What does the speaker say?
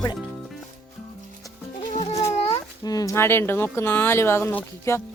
ഇവിടെ. ആടെ ഉണ്ട് നോക്ക്, നാല് ഭാഗം നോക്കിക്കോ.